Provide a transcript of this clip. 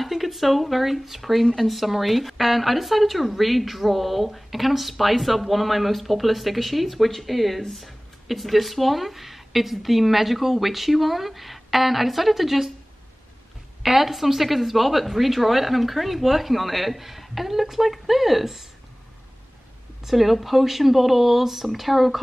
I think it's so very spring and summery. And I decided to redraw and kind of spice up one of my most popular sticker sheets, which is, it's this one. It's the magical witchy one. And I decided to just add some stickers as well, but redraw it. And I'm currently working on it. And it looks like this. So little potion bottles, some tarot